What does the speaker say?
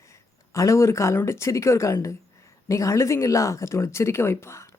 அளவு ஒரு காலம் உண்டு, சிரிக்க ஒரு காலம் உண்டு. நீங்கள் அழுதிங்களா, கர்த்தர் உங்களை சிரிக்க வைப்பார்.